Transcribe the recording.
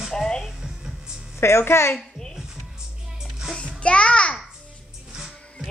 Okay. Say okay. Stop.